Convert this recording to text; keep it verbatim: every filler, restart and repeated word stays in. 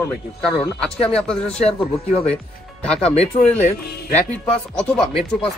কারণ আজকে আমি আপনাদের সাথে শেয়ার করব কিভাবে ঢাকা মেট্রো রেলের র্যাপিড পাস অথবা মেট্রো পাস।